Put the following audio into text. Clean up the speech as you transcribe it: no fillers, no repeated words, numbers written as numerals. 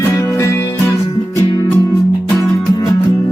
(no speech)